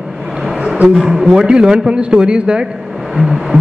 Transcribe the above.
What you learn from the story is that